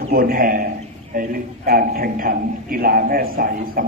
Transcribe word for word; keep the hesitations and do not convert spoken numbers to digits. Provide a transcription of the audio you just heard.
ขบวนแห่ในการแข่งขันกีฬาแม่ใสสำ